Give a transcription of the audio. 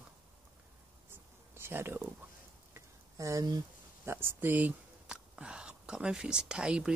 Shadow. That's the, I can't remember if it's a Tayberry